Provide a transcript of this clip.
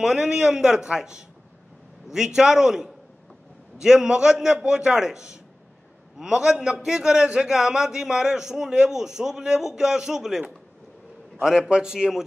મનની અંદર થાય છે, વિચારોની, જે મગજને પહોંચાડે છે. મગજ નક્કી કરે છે કે આમાંથી મારે શું લેવું, શુભ લેવું કે અશુભ લેવું, અને પછી એ મુજબ.